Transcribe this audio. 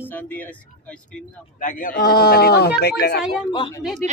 Sunday ice cream na ako. Lagi ako pupunta dito, magbike lang ako. Sayang.